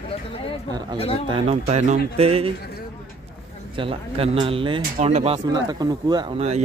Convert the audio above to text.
ᱟᱨ ᱟᱞᱮ ᱫᱚ ᱛᱟᱭᱱᱚᱢ ᱛᱟᱭᱱᱚᱢ ᱛᱮ ᱪᱟᱞᱟᱜ ᱠᱟᱱᱟᱞᱮ᱾ ᱚᱸᱰᱮ ᱵᱟᱥ ᱢᱮᱱᱟᱜ ᱛᱟᱠᱚ ᱱᱩᱠᱩᱣᱟᱜ, ᱚᱱᱟ।